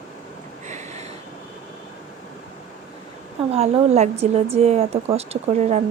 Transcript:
ভালোও লাগছিল যে এত কষ্ট করে রান্না।